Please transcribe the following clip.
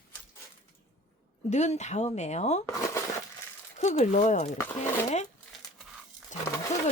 넣은 다음에요. 흙을 넣어요. 이렇게. 자, 흙을.